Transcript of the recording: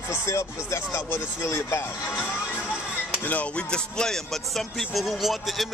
For sale, because that's not what it's really about. You know, we display them, but some people who want the image.